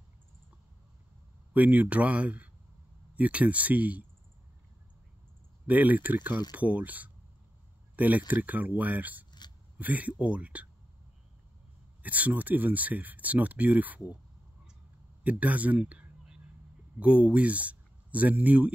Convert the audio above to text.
When you drive, you can see the electrical poles, the electrical wires, very old. It's not even safe. It's not beautiful. It doesn't go with the new.